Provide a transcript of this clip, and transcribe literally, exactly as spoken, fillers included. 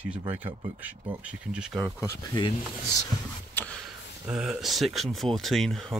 To use a breakout box, you can just go across pins uh, six and fourteen on.